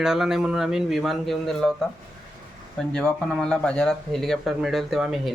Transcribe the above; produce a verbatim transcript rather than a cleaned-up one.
मिळाला नाही म्हणून आम्ही विमान घेऊन दिला होता. पण जेव्हा पण आम्हाला बाजारात हेलिकॉप्टर मिळेल तेव्हा आम्ही.